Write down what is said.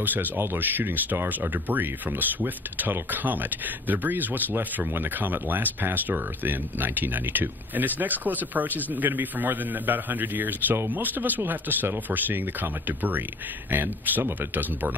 Says all those shooting stars are debris from the Swift-Tuttle comet. The debris is what's left from when the comet last passed Earth in 1992. And its next close approach isn't going to be for more than about 100 years. So most of us will have to settle for seeing the comet debris, and some of it doesn't burn.